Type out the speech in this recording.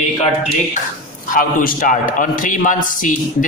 Make a trick how to start. On 3 months, see.